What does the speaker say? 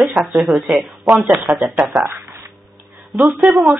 সাশ্রয় হয়েছে 50,000 টাকা। দুস্থ এবং।